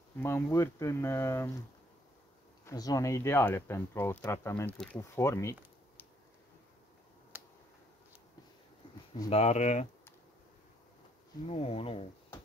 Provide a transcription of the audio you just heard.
Mă învârt în zone ideale pentru tratamentul cu formit, dar nu.